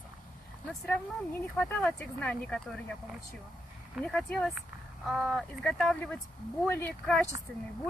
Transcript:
Но все равно мне не хватало тех знаний, которые я получила. Мне хотелось изготавливать более качественные, более